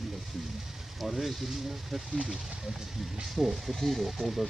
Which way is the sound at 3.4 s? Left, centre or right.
Centre.